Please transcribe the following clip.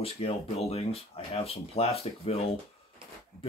Scale buildings. I have some Plasticville.